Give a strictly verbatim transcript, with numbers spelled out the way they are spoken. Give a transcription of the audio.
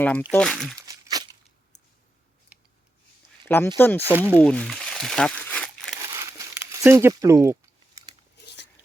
ลำต้น ลำต้นสมบูรณ์นะครับ ซึ่งจะปลูก